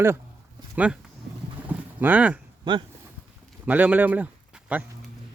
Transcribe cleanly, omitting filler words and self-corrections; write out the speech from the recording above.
เร็ว มา มา มา มาเร็ว มาเร็ว มาเร็ว ไป